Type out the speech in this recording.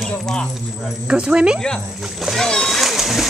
Go swimming? Yeah.